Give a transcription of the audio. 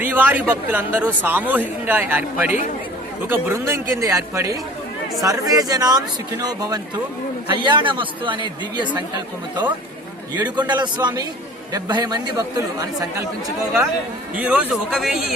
శ్రీవారి భక్తులందరూ సామూహికంగా ఏర్పడి ఒక బృందం కింద ఏర్పడి సర్వే జనాం సుఖినో భవంతు కళ్యాణమస్తు అనే దివ్య సంకల్పముతో ఏడుకొండల స్వామి 70 మంది భక్తులు అని సంకల్పించుకోగా ఈ రోజు 1000.